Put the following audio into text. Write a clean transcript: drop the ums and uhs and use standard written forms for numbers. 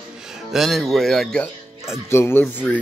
Anyway, I got a delivery.